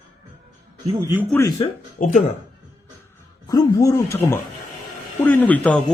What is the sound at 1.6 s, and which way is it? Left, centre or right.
Speech, left.